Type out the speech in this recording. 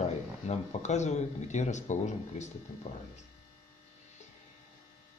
Нам показывают, где расположен криста темпоралис.